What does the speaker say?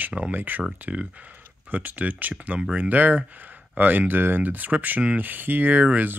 I'll make sure to put the chip number in there, in the description. Here is